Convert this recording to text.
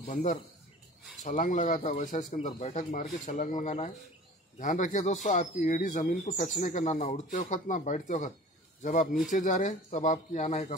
बंदर छलांग लगाता है वैसा इसके अंदर बैठक मार के छलांग लगाना है। ध्यान रखिए दोस्तों, आपकी एड़ी ज़मीन को टच नहीं करना, ना उठते वक्त ना बैठते वक्त। जब आप नीचे जा रहे हैं तब आपकी आना है।